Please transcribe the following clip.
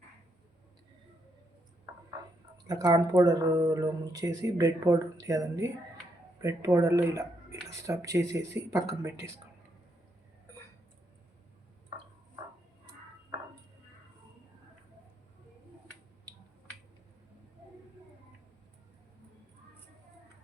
ఇలా కార్న్ పౌడర్లో ముంచేసి, బ్రెడ్ పౌడర్ ఉంది కదండి, బ్రెడ్ పౌడర్లో ఇలా ఇలా స్టఫ్ చేసేసి పక్కన పెట్టేసుకోండి.